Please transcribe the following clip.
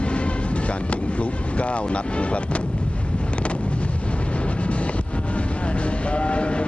การยิงพลุ 9 นัดนะครับ